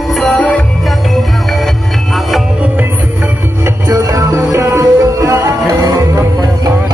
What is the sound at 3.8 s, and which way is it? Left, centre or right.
Music, right.